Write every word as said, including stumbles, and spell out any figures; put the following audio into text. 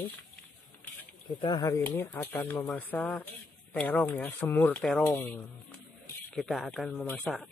Kita hari ini akan memasak terong ya, semur terong. Kita akan memasak.